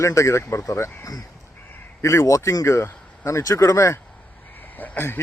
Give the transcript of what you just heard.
ಸೈಲೆಂಟಾಗಿ ಇರಕ್ಕೆ ಬರ್ತಾರೆ. ಇಲ್ಲಿ ವಾಕಿಂಗ್ ನಾನು ಹೆಚ್ಚು ಕಡಿಮೆ.